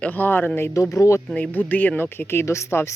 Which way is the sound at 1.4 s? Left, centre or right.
Left.